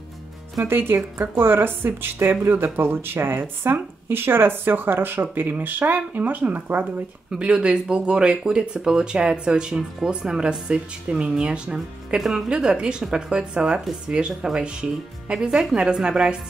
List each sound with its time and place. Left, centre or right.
0.7 s speech: right
7.3 s speech: centre